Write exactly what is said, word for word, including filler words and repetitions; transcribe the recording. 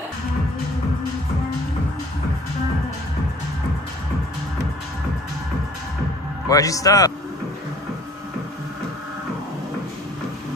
Why'd you stop?